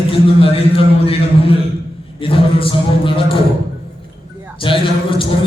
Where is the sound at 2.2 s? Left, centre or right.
Left.